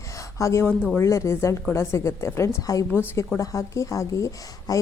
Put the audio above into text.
ಹಾಗೆ ಒಂದು ಒಳ್ಳೆ ರಿಸಲ್ಟ್ ಕೂಡ ಸಿಗುತ್ತೆ ಫ್ರೆಂಡ್ಸ್. ಐಬ್ರೋಸ್ಗೆ ಕೂಡ ಹಾಕಿ, ಹಾಗೆಯೇ.